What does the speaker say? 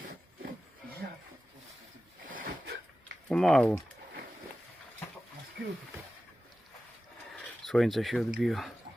Pomału. Słońce się odbiło.